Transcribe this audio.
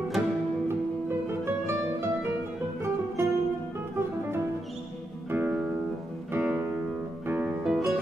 (no speech)